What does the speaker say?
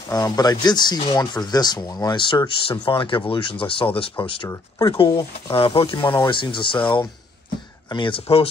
But I did see one for this one. When I searched Symphonic Evolutions, I saw this poster. Pretty cool. Pokemon always seems to sell. I mean, it's a poster.